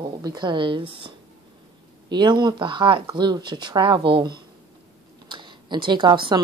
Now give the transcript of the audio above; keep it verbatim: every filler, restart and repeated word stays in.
Because you don't want the hot glue to travel and take off some.